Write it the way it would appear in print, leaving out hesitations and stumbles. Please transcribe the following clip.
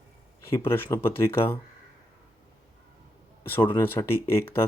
ही प्रश्नपत्रिका सोडवण्यासाठी 1 तास.